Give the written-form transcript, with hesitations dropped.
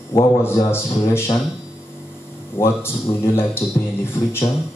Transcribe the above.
What was your aspiration? What would you like to be in the future?